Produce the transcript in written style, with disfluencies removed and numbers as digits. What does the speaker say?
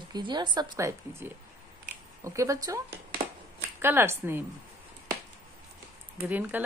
कीजिए और सब्सक्राइब कीजिए। ओके बच्चों, colours name, green colour.